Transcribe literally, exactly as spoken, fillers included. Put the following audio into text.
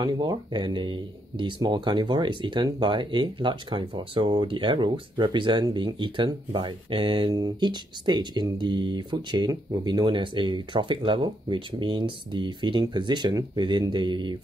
Carnivore, and a, the small carnivore is eaten by a large carnivore. So the arrows represent being eaten by. And each stage in the food chain will be known as a trophic level, which means the feeding position within the